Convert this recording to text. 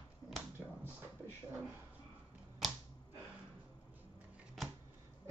Anton Slepyshev.